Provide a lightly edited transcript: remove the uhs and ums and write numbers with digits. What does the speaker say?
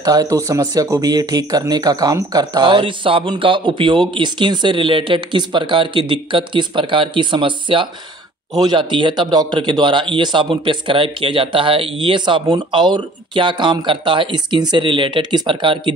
है तो उस समस्या को भी ये ठीक करने का काम करता है। और इस साबुन का उपयोग स्किन से रिलेटेड किस प्रकार की दिक्कत, किस प्रकार की समस्या हो जाती है तब डॉक्टर के द्वारा ये साबुन प्रेस्क्राइब किया जाता है। ये साबुन और क्या काम करता है, स्किन से रिलेटेड किस प्रकार की।